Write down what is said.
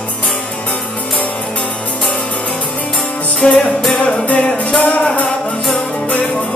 Stay up here a day and try to hide myself away from.